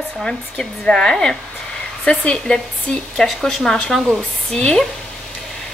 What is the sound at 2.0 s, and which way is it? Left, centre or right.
Speech, left.